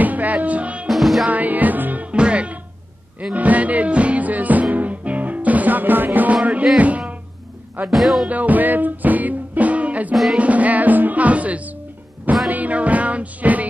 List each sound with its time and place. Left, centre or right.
0.0 s music: right
0.8 s music: centre
1.2 s music: right
2.1 s music: right
6.3 s music: right
7.9 s music: centre
8.3 s music: right